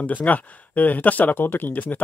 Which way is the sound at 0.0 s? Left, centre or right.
Left.